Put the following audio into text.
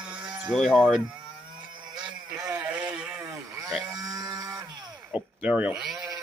It's really hard. Okay. Oh, there we go.